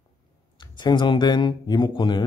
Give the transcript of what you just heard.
생성된 리모컨을